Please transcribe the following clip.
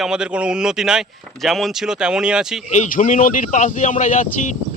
আমাদের কোনো উন্নতি নাই, যেমন ছিল তেমনই আছি। এই ঝুমি নদীর পাশ দিয়ে আমরা যাচ্ছি।